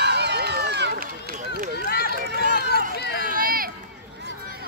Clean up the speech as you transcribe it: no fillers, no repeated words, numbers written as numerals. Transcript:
Dobro, šutira, Vule isto tako.